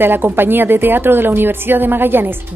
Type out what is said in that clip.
A la Compañía de Teatro de la Universidad de Magallanes.